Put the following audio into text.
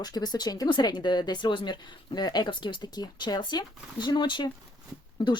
Трошки височенькі, ну, середній десь розмір, ековські ось такі Челсі жіночі. Дуже.